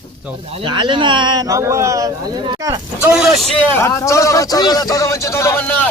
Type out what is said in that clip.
झाले ना 90. 1400, 14, 14, 14 म्हणजे 14 50.